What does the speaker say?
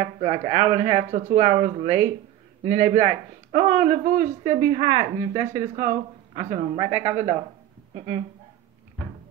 Like an hour and a half to 2 hours late. And then they be like, oh, the food should still be hot. And if that shit is cold, I send them right back out the door. Mm-mm.